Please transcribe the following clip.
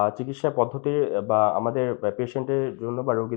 চিকিৎসা পদ্ধতি বা আমাদের পেশেন্টের জন্য বা রোগী।